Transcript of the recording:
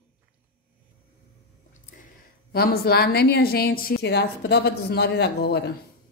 Vamos lá, né, minha gente? Tirar as provas dos nove agora.